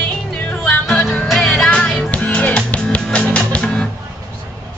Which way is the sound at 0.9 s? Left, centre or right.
Centre.